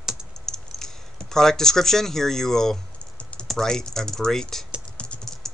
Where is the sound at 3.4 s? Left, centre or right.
Centre.